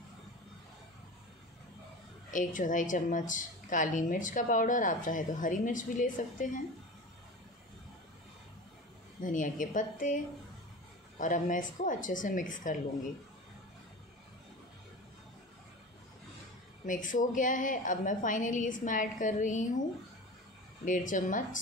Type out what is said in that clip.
1/4 चम्मच काली मिर्च का पाउडर, आप चाहे तो हरी मिर्च भी ले सकते हैं, धनिया के पत्ते। और अब मैं इसको अच्छे से मिक्स कर लूँगी। मिक्स हो गया है। अब मैं फाइनली इसमें ऐड कर रही हूँ 1.5 चम्मच।